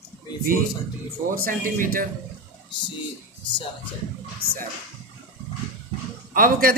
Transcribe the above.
B 4 centimetre, C 7। 7। अब कहते।